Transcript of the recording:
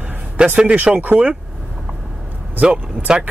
Das finde ich schon cool. So, zack.